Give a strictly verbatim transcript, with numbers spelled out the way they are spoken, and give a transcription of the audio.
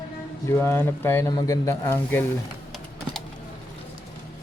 Medyo hanap tayo ng magandang angle.